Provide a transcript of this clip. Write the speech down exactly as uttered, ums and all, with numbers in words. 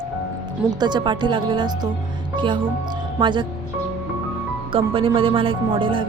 मुक्ताच्या पाठी लागलेला असतो की अहो, माझ्या कंपनीमध्ये मला एक मॉडेल हवी.